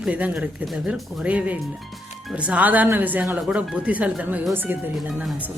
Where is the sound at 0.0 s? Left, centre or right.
Centre.